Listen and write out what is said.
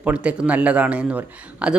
എപ്പോഴത്തേക്കും നല്ലതാണ് എന്ന് പറയും. അത്.